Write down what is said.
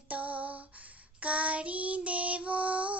તો કાઢી દેવો.